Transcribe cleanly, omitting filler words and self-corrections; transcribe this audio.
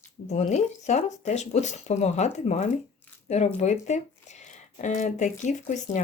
Вони зараз теж будуть допомагати мамі робити такі вкусняшки.